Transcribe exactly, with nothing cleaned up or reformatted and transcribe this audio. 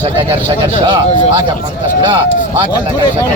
এগারোশো এগারোশো আগে পঞ্চাশ টাকা আগে।